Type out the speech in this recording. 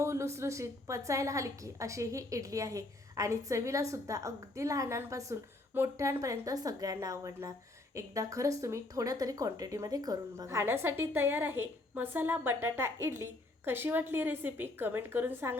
लुसलुशीत, पचायला हलकी अशी ही इडली आहे आणि चवीला सुद्धा अगदी लहानांपासून मोठ्यांपर्यंत सगळ्यांना आवडणार. एकदा खरंच तुम्ही थोड्या तरी क्वांटिटीमध्ये करून बघा. खाण्यासाठी तयार आहे मसाला बटाटा इडली. कशी वाटली रेसिपी कमेंट करून सांगा.